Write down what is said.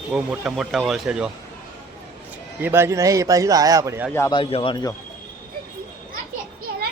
બહુ મોટા મોટા હોલ છે જો. એ બાજુ નહીં, એ બાજુ તો આયા પડે. આજે આ બાજુ જવાનું જો.